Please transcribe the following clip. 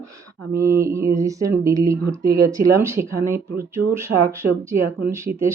আমি রিসেন্ট দিল্লি ঘুরতে গেছিলাম, সেখানে প্রচুর শাক সবজি এখন শীতের।